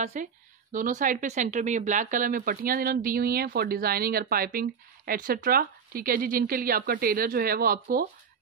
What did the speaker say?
से दोनों साइड पे सेंटर में ये ब्लैक कलर में पट्टियाँ इन्होंने दी हुई हैं फॉर डिज़ाइनिंग और पाइपिंग एटसेट्रा, ठीक है जी, जिनके लिए आपका टेलर जो है वो आपको।